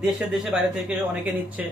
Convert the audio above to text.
দেশে দেশে বাইরে থেকে অনেকে নিচ্ছে।